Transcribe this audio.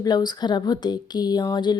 Blouse खराब होते की जे.